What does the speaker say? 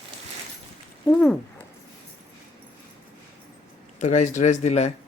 तर guys, dress दिलाय.